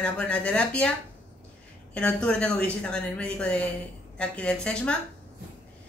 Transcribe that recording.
La ponen la terapia. En octubre tengo visita con el médico de aquí del CESMA.